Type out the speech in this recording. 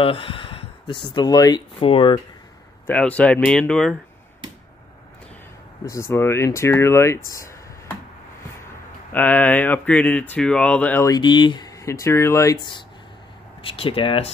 This is the light for the outside man door. This is the interior lights. I upgraded it to all the LED interior lights, which kick ass.